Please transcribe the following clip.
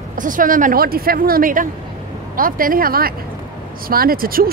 Og så svømmede man rundt i 500 meter op denne her vej, svarende til 1000.